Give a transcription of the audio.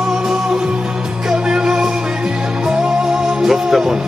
Poftă bună!